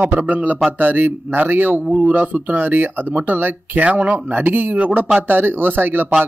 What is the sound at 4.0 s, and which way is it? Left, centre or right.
Speech, right.